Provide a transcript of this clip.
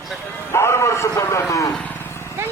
మారు మనసు పొందండి.